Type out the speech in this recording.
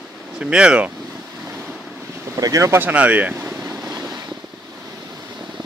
Sin miedo. Que por aquí no pasa nadie.